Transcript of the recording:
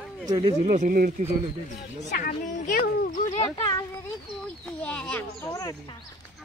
স্বামীকে উগুরে।